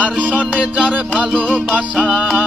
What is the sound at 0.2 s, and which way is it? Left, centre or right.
Music, right.